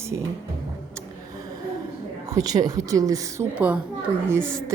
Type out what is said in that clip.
Хотіли супа поїсти.